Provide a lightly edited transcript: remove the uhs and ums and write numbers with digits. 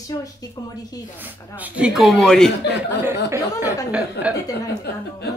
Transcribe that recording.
称引きこもりヒーラーだから。引きこもり。世の中に出てないんで。